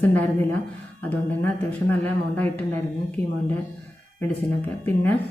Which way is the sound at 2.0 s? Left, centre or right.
Centre.